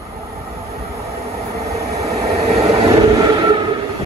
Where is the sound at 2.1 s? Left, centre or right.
Right.